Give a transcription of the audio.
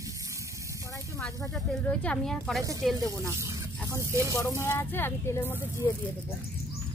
কড়াইতে মাছ ভাজা তেল রয়েছে, আমি আর কড়াইতে তেল দেবো না। এখন তেল গরম হয়ে আছে, আমি তেলের মধ্যে জিরে দিয়ে দেবো।